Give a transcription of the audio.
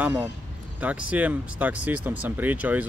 Tamo taksijem, s taksistom sam pričao.